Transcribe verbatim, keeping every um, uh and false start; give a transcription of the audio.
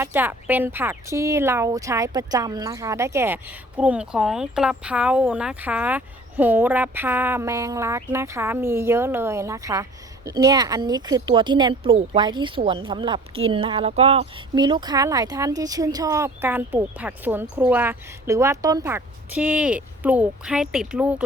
จะเป็นผักที่เราใช้ประจำนะคะ ได้แก่กลุ่มของกระเพรานะคะ โหระพาแมงลักนะคะ มีเยอะเลยนะคะ เนี่ยอันนี้คือตัวที่แนนปลูกไว้ที่สวนสำหรับกินนะคะ แล้วก็มีลูกค้าหลายท่านที่ชื่นชอบการปลูกผักสวนครัว หรือว่าต้นผักที่ปลูกให้ติดลูก